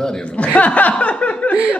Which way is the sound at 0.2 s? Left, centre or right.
Left.